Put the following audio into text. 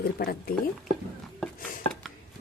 దగ్గర పడద్ది.